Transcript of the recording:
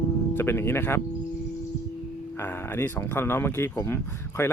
จะเป็นอย่างนี้นะครับ อันนี้สองท่อนเนาะเมื่อกี้ผมค่อย